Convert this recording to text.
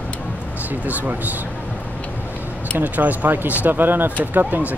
Let's see if this works. It's gonna try spiky stuff. I don't know if they've got things that